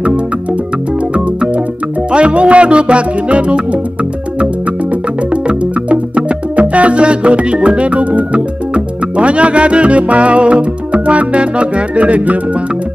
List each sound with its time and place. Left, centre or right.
0.0 s music: right
5.3 s music: right